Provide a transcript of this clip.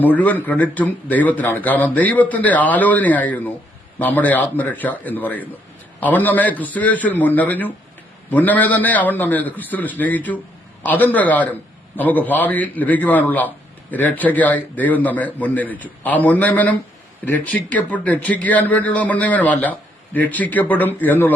മുഴുവൻ ക്രെഡിറ്റും ദൈവത്തിനാണ്. കാരണം ദൈവത്തിന്റെ ആലോചനയായിരുന്നു നമ്മുടെ ആത്മരക്ഷ എന്ന് പറയുന്നത്. അവൻ നമ്മെ ക്രിസ്തുയേശുവിൽ മുന്നറിഞ്ഞു. മുന്നമേ തന്നെ അവൻ നമ്മെ ക്രിസ്തുവിൽ സ്നേഹിച്ചു. അതിൻ പ്രകാരം നമുക്ക് ഭാവിയിൽ ലഭിക്കുവാനുള്ള രക്ഷയ്ക്കായി ദൈവം നമ്മെ മുൻനിയമിച്ചു. ആ മുൻനിയമനം രക്ഷിക്കാൻ വേണ്ടിയുള്ള മുൻനിയമനമല്ല, രക്ഷിക്കപ്പെടും എന്നുള്ള.